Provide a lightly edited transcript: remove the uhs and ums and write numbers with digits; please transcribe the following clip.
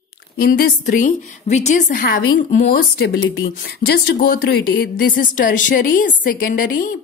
In this three, which is having more stability? Just go through it. This is tertiary, secondary,